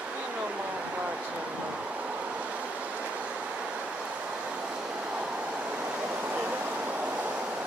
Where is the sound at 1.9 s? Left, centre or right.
Centre.